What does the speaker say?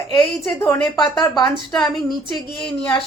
এই যে ধনে পাতার বাঞ্চটা আমি নিচে গিয়ে নিয়ে।